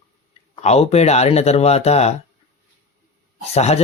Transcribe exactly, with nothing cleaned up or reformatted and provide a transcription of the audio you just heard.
ఆవు పేడ ఆరిన తర్వాత సహజ.